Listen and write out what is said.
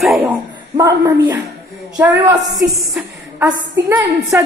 Però, mamma mia, c'avevo astinenza.